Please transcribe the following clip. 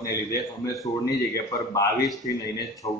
લીધે અમે 16ની જગ્યા પર 22થી લઈને 26.